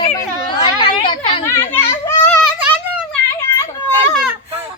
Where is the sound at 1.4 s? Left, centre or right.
Centre.